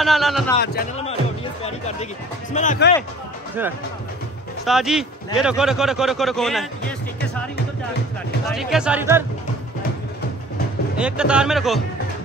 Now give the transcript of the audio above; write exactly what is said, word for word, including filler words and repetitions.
ना ना ना ना, चैनल हमारी ऑडियंस प्यारी कर देगी। इसमें रखो, इसमें रख। उस्ताद जी ये रखो रखो रखो रखो रखो ना। ये स्टिकें सारी उधर जाके चलानी है। स्टिकें सारी उधर एक कतार में रखो।